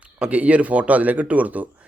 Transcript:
Okay, ഈ ഒരു photo അതിലേക്ക് ഇട്ട് കൊടുത്തു.